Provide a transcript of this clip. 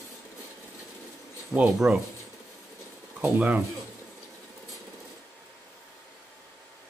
Whoa, bro. Calm down.